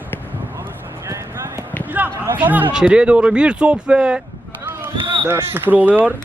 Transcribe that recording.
Şimdi içeriye doğru bir top ve 4-0 oluyor.